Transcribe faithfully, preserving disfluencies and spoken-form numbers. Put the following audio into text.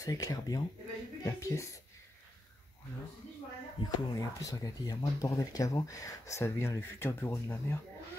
Ça éclaire bien la pièce. Voilà. Du coup, et en plus, regardez, il y a moins de bordel qu'avant. Ça devient le futur bureau de ma mère.